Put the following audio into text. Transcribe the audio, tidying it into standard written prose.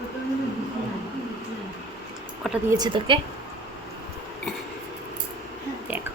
কটা দিয়েছে তোকে? দেখো।